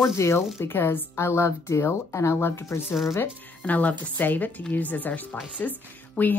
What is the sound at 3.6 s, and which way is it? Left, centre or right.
A woman's voice, left.